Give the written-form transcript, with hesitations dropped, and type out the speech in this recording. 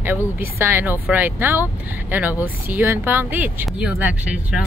I will be signing off right now, and I will see you in Palm Beach. New luxury travel.